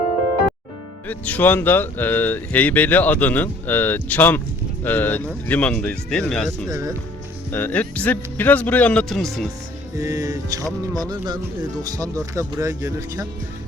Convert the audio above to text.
Evet, şu anda Heybeliada'nın Çam Limanı'ndayız değil mi Yasin? Evet. Evet, bize biraz burayı anlatır mısınız? Çam Limanı ben 94'te buraya gelirken